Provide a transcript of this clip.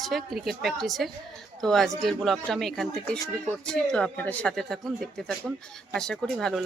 Cricket প্র্যাকটিসে। তো আজকের ব্লগটা আমি এখান থেকেই শুরু করছি। তো আপনারা সাথে থাকুন, দেখতে থাকুন, আশা করি ভালো।